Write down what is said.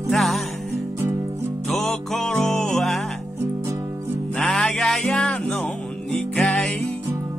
たところは長屋の2階。